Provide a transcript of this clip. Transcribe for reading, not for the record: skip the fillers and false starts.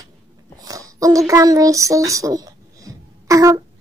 In the conversation. I hope.